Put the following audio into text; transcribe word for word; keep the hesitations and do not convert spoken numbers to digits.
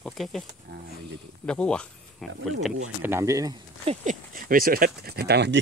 Okey, okey. Ha, macam tu. Dah buah. Ha, boleh kena, kena ambil ni. Besok datang lagi.